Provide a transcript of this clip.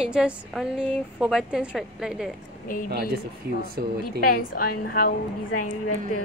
Just only four buttons, right, like that. Maybe. Just a few. So I think depends on how design we better.